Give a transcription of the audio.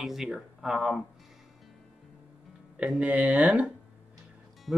Easier. And then